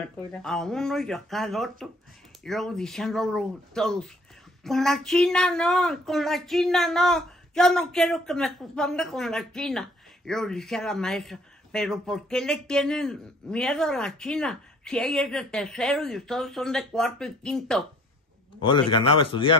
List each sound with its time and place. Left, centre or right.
0.3 s speech: centre
18.9 s speech: centre